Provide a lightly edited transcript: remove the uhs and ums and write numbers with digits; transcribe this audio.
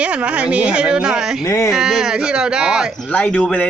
หันมาทางนี้ให้ดูหน่อย นี่ ที่เราได้ อ๋อไล่ดูไปเลย